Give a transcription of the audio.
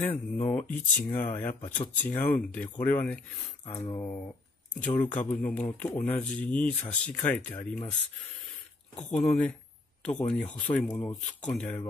線の位置がやっぱちょっと違うんで、これはね、ジョルカブのものと同じに差し替えてあります。ここのね、とこに細いものを突っ込んでやれば、